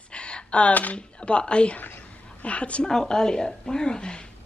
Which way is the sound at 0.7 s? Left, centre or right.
Left.